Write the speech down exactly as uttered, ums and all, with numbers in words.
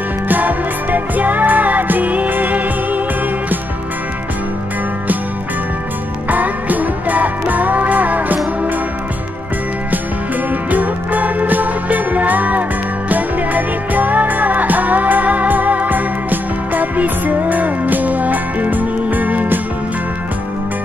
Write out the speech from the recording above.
harus terjadi? Aku tak mau hidup penuh dengan penderitaan, tapi semua ini.